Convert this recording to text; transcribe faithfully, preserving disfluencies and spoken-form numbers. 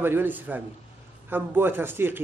والاستفهام. هم بو تصديق.